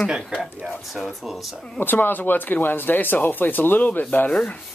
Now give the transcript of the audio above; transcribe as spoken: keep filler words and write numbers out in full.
It's kind of crappy out, so it's a little sucky. Well, tomorrow's a What's Good Wednesday, so hopefully it's a little bit better.